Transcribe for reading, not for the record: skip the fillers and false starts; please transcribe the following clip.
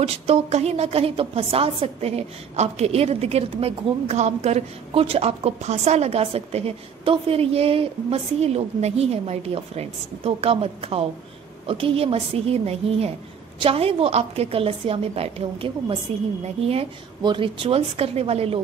कुछ तो कहीं ना कहीं तो फंसा सकते हैं, आपके इर्द गिर्द में घूम घाम कर कुछ आपको फांसा लगा सकते हैं। तो फिर ये मसीही लोग नहीं है my dear friends, धोखा मत खाओ। ओके, ये मसीही नहीं है। चाहे वो आपके कलसिया में बैठे होंगे, वो मसीही नहीं है, वो रिचुअल्स करने वाले लोग।